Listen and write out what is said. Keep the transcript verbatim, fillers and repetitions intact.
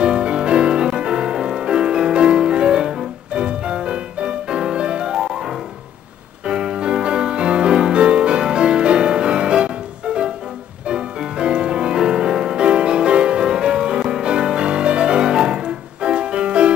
(no speech)